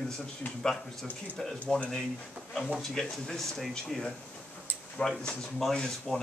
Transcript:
The substitution backwards, so keep it as 1 and e, and once you get to this stage here, write this as minus 1.